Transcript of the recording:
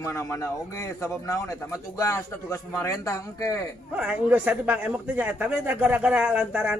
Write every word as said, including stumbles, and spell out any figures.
Mana-mana oge, sabab naon, eta mah tugas, tah tugas pemerintah engke. Oh, enggak satu Bang Emok teh nya eta we gara-gara lantaran.